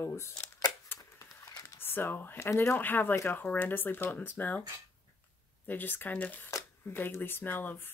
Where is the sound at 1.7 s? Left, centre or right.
Left.